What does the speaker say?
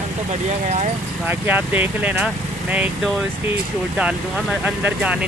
तो बढ़िया गया है, बाकी आप देख लेना, मैं एक दो इसकी शूट डाल दूंगा। मैं अंदर जाने।